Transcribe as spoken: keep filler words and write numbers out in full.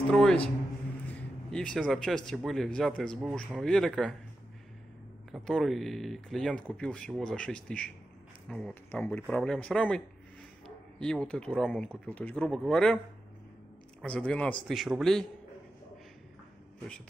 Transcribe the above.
Строить. И все запчасти были взяты из бэушного велика, который клиент купил всего за шесть тысяч. Вот. Там были проблемы с рамой. И вот эту раму он купил. То есть, грубо говоря, за двенадцать тысяч рублей, то есть это